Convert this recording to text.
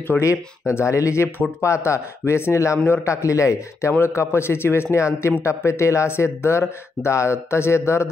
थोडी झालेली जी फूट पाहता वेचणी लांबणीवर टाकलेली आहे. त्यामुळे कपाशीची वेचणी अंतिम टप्प्यात येईल असे दर.